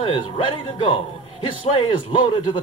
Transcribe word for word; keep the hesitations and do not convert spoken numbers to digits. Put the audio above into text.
Is ready to go. His sleigh is loaded to the